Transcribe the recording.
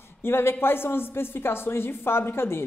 E vai ver quais são as especificações de fábrica dele.